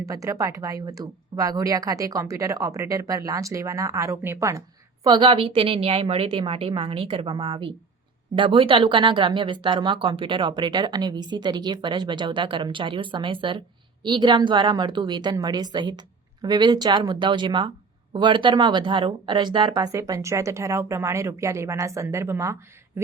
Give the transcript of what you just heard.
પત્ર પાઠવાયું હતું. વાઘોડિયા ખાતે કોમ્પ્યુટર ઓપરેટર પર લાંચ લેવાના આરોપને પણ ફગાવી તેને ન્યાય મળે તે માટે માંગણી કરવામાં આવી. ડભોઈ તાલુકાના ગ્રામ્ય વિસ્તારોમાં કોમ્પ્યુટર ઓપરેટર અને વીસી તરીકે ફરજ બજાવતા કર્મચારીઓ સમયસર ઈ ગ્રામ દ્વારા મળતું વેતન મળે સહિત વિવિધ ચાર મુદ્દાઓ, જેમાં વળતરમાં વધારો, અરજદાર પાસે પંચાયત ઠરાવ પ્રમાણે રૂપિયા લેવાના સંદર્ભમાં.